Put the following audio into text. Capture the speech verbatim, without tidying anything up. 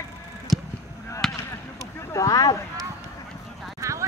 Toàn.